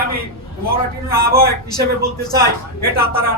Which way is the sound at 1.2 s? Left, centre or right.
Right.